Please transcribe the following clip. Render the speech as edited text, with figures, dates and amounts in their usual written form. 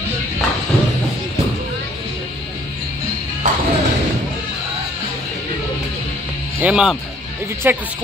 Hey, Mom, if you check the score.